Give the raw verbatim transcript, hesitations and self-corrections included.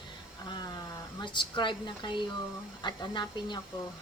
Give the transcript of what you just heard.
Uh, mag-subscribe na kayo at hanapin niyo ako.